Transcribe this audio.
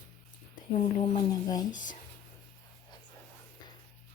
Ito yung luma niya, guys.